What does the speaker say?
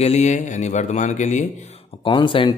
के लिए यानी वर्धमान के लिए, और कौन सा।